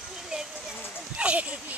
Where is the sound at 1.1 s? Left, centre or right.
Right.